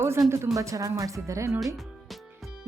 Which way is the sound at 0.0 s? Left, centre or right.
Right.